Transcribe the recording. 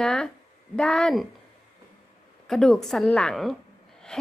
ด้าน กระดูกสันหลัง